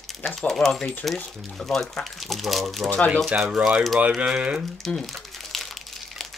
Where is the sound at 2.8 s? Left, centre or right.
Left.